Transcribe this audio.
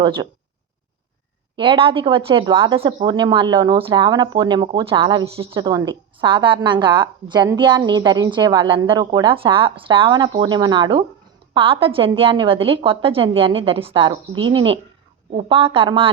రోజు. ఏడాదికి వచ్చే ద్వాదశ పూర్ణిమల్లోనూ శ్రావణ పూర్ణిమకు చాలా విశిష్టత ఉంది. సాధారణంగా జంధ్యాన్ని ధరించే వాళ్ళందరూ కూడా శ్రావణ పూర్ణిమ నాడు పాత జంధ్యాన్ని వదిలి కొత్త జంధ్యాన్ని ధరిస్తారు. దీనినే ఉపాకర్మ.